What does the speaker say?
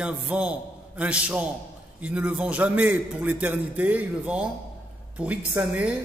Vend un champ, il ne le vend jamais pour l'éternité, il le vend pour X années.